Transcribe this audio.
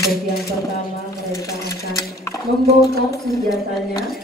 Untuk yang pertama, mereka akan membongkar senjatanya.